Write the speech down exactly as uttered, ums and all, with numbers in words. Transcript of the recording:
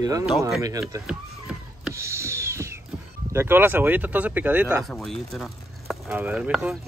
Mira nomás, mi gente. Ya quedó la cebollita entonces picadita. Ya la cebollita, era. A ver, mijo.